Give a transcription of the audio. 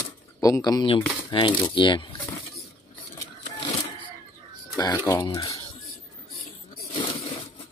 4 cắm nhum, 2 chuột vàng, 3 con.